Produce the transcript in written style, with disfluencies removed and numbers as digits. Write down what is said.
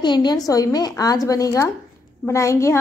Indian रसोई में आज बनाएंगे।